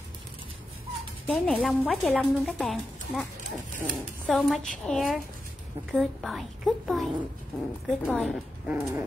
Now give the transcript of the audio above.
Bé này lông quá trời lông luôn các bạn. Đó. So much hair. Good boy, good boy, good boy.